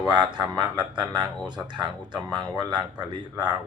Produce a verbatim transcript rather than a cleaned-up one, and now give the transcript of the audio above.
วาธรรมรัตนังโอสถังอุตมังวลังปริลา